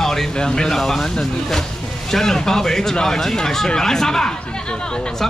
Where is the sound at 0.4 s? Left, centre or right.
Centre.